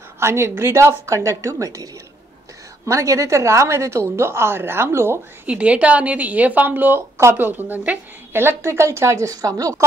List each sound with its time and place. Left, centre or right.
0.2 s a woman's voice: right
2.9 s a woman's voice: right
5.5 s a woman's voice: centre
8.3 s a woman's voice: right